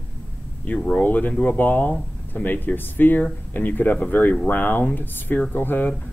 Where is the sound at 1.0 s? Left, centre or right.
Left.